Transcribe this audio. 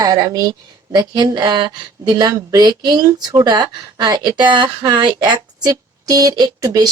আর আমি দেখেন দিলাম বেকিং সোডা, এটা এক চিপটির একটু বেশি।